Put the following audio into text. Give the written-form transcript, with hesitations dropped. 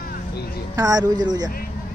हाँ, रोज रोज।